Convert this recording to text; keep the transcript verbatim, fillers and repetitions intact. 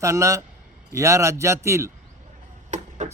असताना या राज्यातील.